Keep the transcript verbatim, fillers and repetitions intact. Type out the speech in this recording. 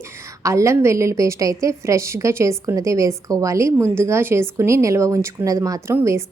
అల్లం వెల్లుల్లి పేస్ట్ అయితే ఫ్రెష్గా చేసుకున్నదే వేసుకోవాలి. ముందుగా చేసుకుని నిల్వ ఉంచుకున్నది మాత్రం వేసుకో.